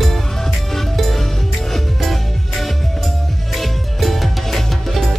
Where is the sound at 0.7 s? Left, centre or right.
Centre.